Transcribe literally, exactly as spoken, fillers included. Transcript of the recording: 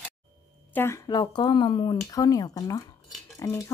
จ้ะเราก็มามูนข้าวเหนียวกันเนาะ อันนี้